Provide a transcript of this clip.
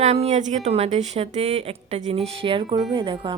আমি আজকে তোমাদের সাথে একটা জিনিস শেয়ার করবো। দেখো।